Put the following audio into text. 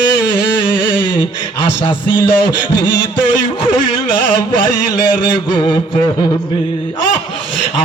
আশা ছিল হৃদয় খুইলা বাইলের গোপনে।